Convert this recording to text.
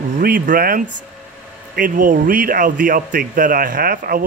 Rebrand. It will read out the optic that I have. I will